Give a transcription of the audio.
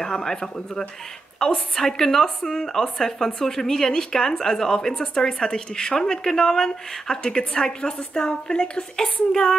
Wir haben einfach unsere Auszeit genossen, Auszeit von Social Media nicht ganz, also auf Insta-Stories hatte ich dich schon mitgenommen, hab dir gezeigt, was es da für leckeres Essen gab.